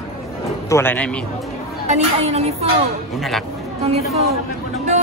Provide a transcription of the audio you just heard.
ตัวอะไรนะเอมี่ อันนี้น้องนิฟเฟิล อุ๊ยน่ารัก น้องนิฟเฟิลดู